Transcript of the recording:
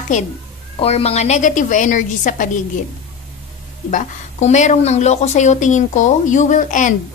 Or mga negative energy sa paligid. Diba? Kung merong nang loko sa'yo, tingin ko, you will end.